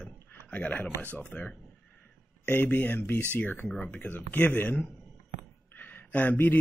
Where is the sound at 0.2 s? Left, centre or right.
Left.